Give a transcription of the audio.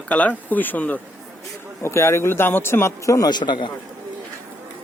Colour খুবই সুন্দর। ওকে, আর এগুলোর দাম হচ্ছে মাত্র 900 টাকা।